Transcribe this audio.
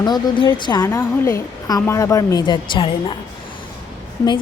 দুধের চা না হলে আমার আবার মেজাজ ছাড়ে না।